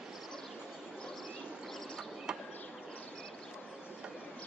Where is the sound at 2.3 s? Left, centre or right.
Centre.